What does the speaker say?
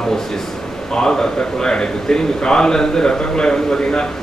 Thrombosis, கால் ரத்த குழாய் அடைப்பு. திரும்பி காலில் இருந்து ரத்த குழாய் வந்து பார்த்தீங்கன்னா